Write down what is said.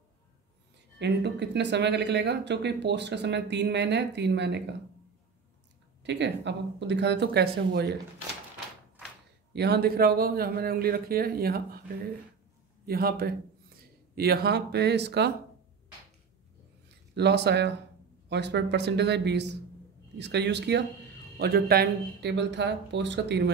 Into कितने समय का निकलेगा, जो कि पोस्ट का समय 3 महीने है, 3 महीने का, ठीक है। अब आपको दिखा देता हूँ कैसे हुआ ये। यहाँ दिख रहा होगा जहाँ मैंने उंगली रखी है, यहाँ, अरे यहाँ पे इसका लॉस आया और इस पर परसेंटेज आई 20, इसका यूज़ किया। और जो टाइम टेबल था पोस्ट का 3 महीने।